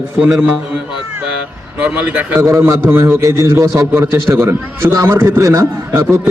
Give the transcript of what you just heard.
ফোনের মাধ্যমে হোক বা নর্মালি দেখা করার মাধ্যমে হোক, এই জিনিসগুলো সলভ করার চেষ্টা করেন। শুধু আমার ক্ষেত্রে না, প্রত্যেক।